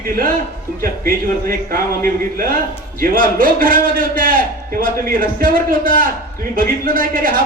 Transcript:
दिलं, तुमच्या पेजवरचं हे काम आम्ही बघितलं. जेव्हा लोक घरामध्ये होते तेव्हा तुम्ही रस्त्यावरती होता, तुम्ही बघितलं नाही का रे हा?